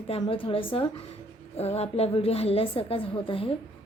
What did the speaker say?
त्यामुळे थोडंसं आपला व्हिडिओ हल्ल्यासारखाच होत आहे.